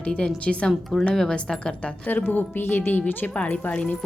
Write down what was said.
त्यांची संपूर्ण व्यवस्था करतात. तर भोपी हे देवीचे पाळीपाळीने.